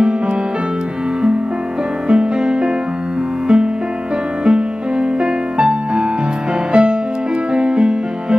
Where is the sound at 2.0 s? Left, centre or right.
Right.